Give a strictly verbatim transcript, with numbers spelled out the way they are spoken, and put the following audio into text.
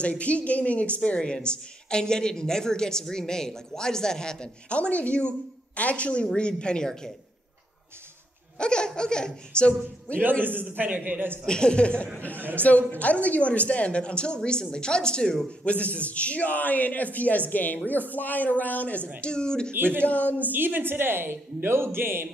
A peak gaming experience, and yet it never gets remade. Like, why does that happen? How many of you actually read Penny Arcade? Okay, okay. So we read... You know this is the Penny Arcade Expo. So I don't think you understand that until recently, Tribes two was this, this giant F P S game where you're flying around as a right. even, dude with guns. Even today, no game